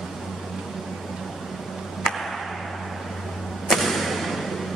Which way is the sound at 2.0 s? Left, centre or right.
Centre.